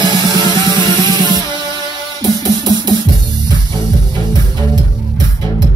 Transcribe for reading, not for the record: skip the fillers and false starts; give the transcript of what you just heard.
(no speech)